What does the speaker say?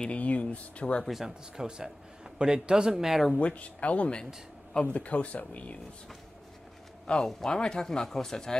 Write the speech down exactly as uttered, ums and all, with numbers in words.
To use to represent this coset. But it doesn't matter which element of the coset we use. Oh, why am I talking about cosets? I